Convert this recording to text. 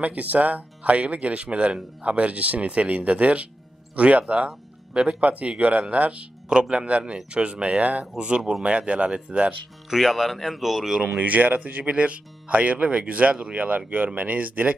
İse hayırlı gelişmelerin habercisi niteliğindedir. Rüyada bebek patiği görenler problemlerini çözmeye, huzur bulmaya delalet eder. Rüyaların en doğru yorumunu yüce yaratıcı bilir. Hayırlı ve güzel rüyalar görmeniz dilek.